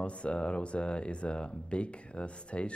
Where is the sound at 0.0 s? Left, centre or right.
Left.